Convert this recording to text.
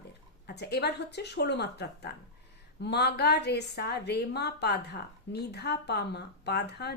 আচ্ছা, এবার হচ্ছে 16 মাত্রার তান। মাগা রেসা রেমা পাধা নিধা পামা পাধা।